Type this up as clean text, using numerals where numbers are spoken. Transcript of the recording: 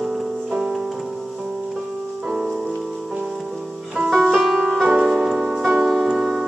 (no speech)